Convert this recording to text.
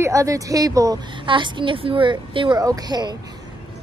Other table asking if they were okay.